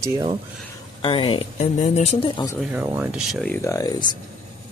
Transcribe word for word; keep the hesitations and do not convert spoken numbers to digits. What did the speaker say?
Deal. All right, and then there's something else over here I wanted to show you guys.